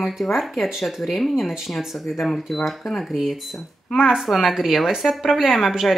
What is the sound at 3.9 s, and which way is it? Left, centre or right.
Speech, centre.